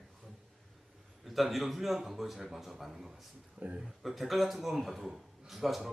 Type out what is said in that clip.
일단 이런 훌륭한 방법이 제일 먼저 맞는 것 같습니다. 예. 그 댓글 같은 거만 봐도 누가 저렇게.